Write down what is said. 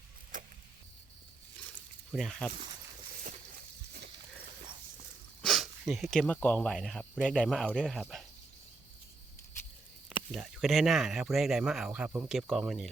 พู้นนะครับ นี่ให้เก็บมากองไว้นะครับ ผู้ใดอยากได้มาเอาเด้อครับ นี่ล่ะ อยู่กันไฮ่นานะครับ ผู้ใดอยากได้มาเอาครับ ผมเก็บกองไว้นี่